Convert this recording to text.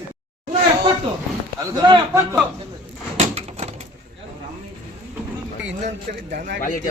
170, 170. ಇನ್ನೊಂದ್ಸರಿ ದನ.